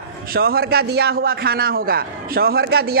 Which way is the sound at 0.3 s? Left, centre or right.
Right.